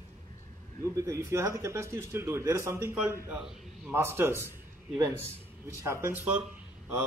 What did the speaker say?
Because if you have the capacity, you still do it. There is something called masters events, which happens for